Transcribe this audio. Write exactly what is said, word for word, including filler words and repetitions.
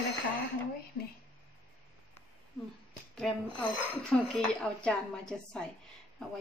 นะคะโอ้ยนี่ เตรียมเอาเมื่อกี้เอาจานมาจะใส่เอาไว้